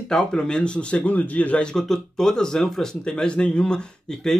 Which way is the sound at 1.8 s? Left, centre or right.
Centre.